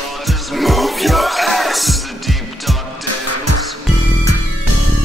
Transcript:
Move your ass! The deep dark devils.